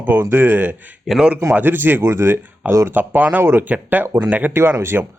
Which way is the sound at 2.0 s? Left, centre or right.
Right.